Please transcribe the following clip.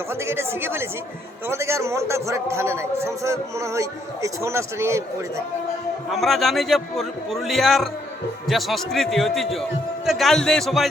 যখন থেকে এটা শিখে ফেলেছি তখন থেকে আর মনটা ঘরে ঠানে নাই, সবসময় মনে হয় এই ছৌ নাচটা নিয়ে পড়ে থাকি। আমরা জানি যে পুরুলিয়ার যে সংস্কৃতি ঐতিহ্য, তো গাল দেয় সবাই।